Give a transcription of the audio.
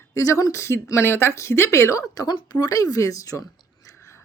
দিয়ে যখন মানে তার খিদে পেলো, তখন পুরোটাই ভেজ জোন।